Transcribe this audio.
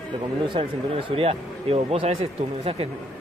Recomendó usar el cinturón de seguridad. Digo, vos a veces tus mensajes